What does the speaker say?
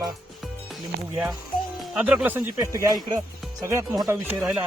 लिंबू घ्या, अद्रक लसूणची पेस्ट घ्या. इकडं सगळ्यात मोठा विषय राहिला.